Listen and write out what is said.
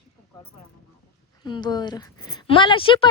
बर, मला शिपाई.